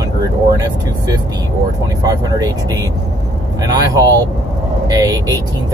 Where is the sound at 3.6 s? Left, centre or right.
Centre.